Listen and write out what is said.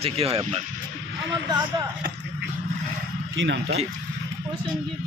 কে হয় আপনার? আমার দাদা। কি নামটা? কি? প্রসেনজিৎ।